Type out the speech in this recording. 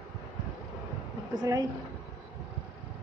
इक सलाई।